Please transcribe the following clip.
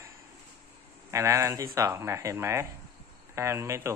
อันนั้นอันที่สองนะเห็นไหม ถ้ามันไม่ถูก